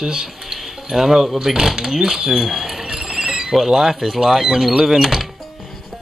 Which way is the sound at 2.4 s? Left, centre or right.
Centre.